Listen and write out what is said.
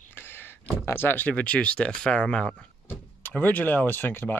That's actually reduced it a fair amount. Originally I was thinking about